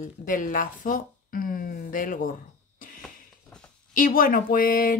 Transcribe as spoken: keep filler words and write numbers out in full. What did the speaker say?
del lazo mmm, del gorro. Y bueno, pues.